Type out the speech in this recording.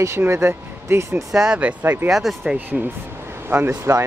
Station with a decent service like the other stations on this line.